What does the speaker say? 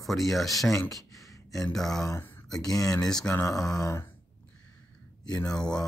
For the shank, and again, it's gonna you know,